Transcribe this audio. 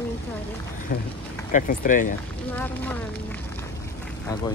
Комментарий. Как настроение? Нормально. Огонь.